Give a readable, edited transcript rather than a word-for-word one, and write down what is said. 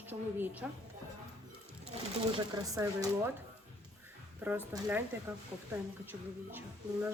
Чоловіча. Дуже красивий лот. Просто гляньте, яка кофтинка чоловіча. Вона.